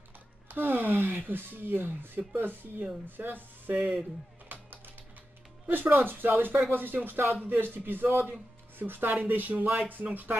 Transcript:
Ai, paciência, paciência, a sério. Mas pronto, pessoal, espero que vocês tenham gostado deste episódio. Se gostarem, deixem um like. Se não gostarem,